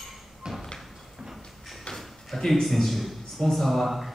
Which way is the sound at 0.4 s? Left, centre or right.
Right.